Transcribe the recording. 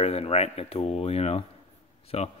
Than renting a tool, you know. So.